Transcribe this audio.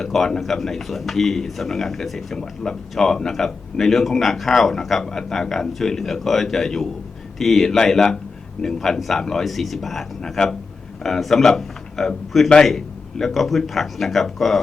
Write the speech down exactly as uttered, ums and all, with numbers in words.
กรนะครับในส่วนที่สำนักงานเกษตรจังหวัดรับผิดชอบนะครับ ในเรื่องของนาข้าวนะครับ อัตราการช่วยเหลือก็จะอยู่ที่ไร่ละ หนึ่งพันสามร้อยสี่สิบ บาทนะครับ สำหรับ พืชไร่แล้วก็พืชผักนะครับก็